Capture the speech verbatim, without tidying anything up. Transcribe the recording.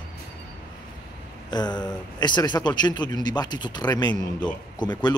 Eh, essere stato al centro di un dibattito tremendo come quello